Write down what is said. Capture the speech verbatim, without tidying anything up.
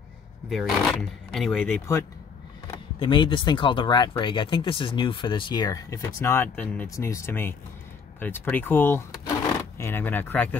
variation. Anyway, they put, they made this thing called the Rat Rig. I think this is new for this year. If it's not, then it's news to me. But it's pretty cool, and I'm gonna crack this.